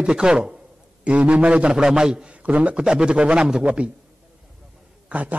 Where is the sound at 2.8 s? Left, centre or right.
Centre.